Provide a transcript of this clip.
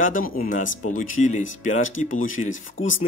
У нас получились. Пирожки получились вкусные.